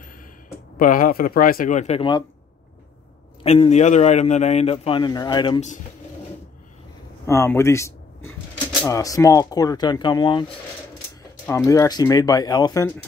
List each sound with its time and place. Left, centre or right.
0.7 s a man's voice: left
3.4 s a man's voice: left
7.2 s speech: centre
11.4 s speech: centre